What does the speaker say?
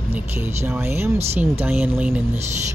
Nick Cage. Now, I am seeing Diane Lane in this.